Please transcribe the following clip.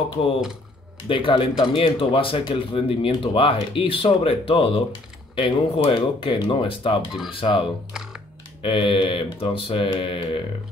Poco de calentamiento va a hacer que el rendimiento baje y sobre todo en un juego que no está optimizado. Entonces,